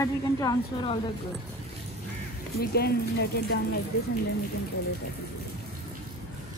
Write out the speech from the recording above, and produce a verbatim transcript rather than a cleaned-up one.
We can transfer all the goods. We can let it down like this and then we can pull it up.